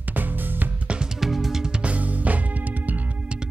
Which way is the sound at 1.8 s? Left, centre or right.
Right.